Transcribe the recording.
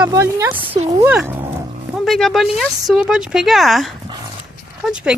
A bolinha sua. Vamos pegar a bolinha sua, pode pegar? Pode pegar.